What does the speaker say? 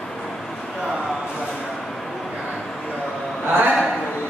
Đấy.